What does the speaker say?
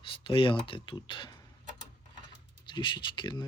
Стояти тут. Трішечки.